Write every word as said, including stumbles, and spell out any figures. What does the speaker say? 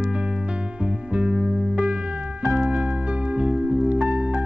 (no speech)